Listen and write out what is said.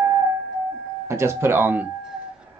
I just put it on.